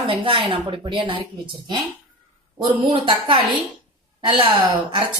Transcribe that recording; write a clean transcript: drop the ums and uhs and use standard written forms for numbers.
வெங்காயம் நான் பொடி பொடியாக நறுக்கி வச்சிருக்கேன். ஒரு 3 தக்காளி நல்லா அரைச்சி.